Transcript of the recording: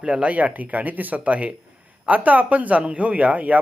आपल्याला या ठिकाणी दिसत आहे. आता आपण जाणून घेऊया या.